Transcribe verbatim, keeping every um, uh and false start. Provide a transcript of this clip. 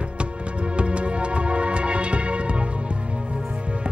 (no speech)